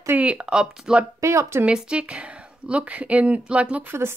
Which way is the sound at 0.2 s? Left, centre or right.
Right.